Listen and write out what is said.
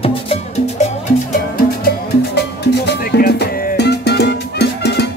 No sé qué hacer.